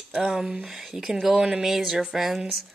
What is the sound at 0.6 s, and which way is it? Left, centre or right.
Speech, centre.